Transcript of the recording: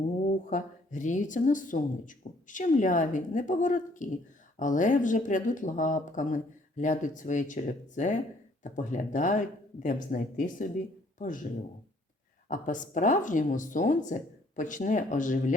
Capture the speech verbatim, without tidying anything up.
Муха гріються на сонечку, ще мляві, неповороткі, але вже прядуть лапками, глядуть своє черевце та поглядають, де б знайти собі поживу. А по-справжньому сонце почне оживляти.